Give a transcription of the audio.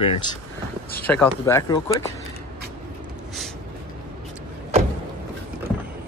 Experience. Let's check out the back real quick.